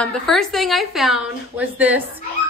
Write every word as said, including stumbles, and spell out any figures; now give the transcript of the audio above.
Um, the first thing I found was this.